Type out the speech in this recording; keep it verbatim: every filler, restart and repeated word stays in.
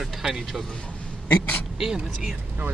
Tiny children. Ian, that's Ian. No,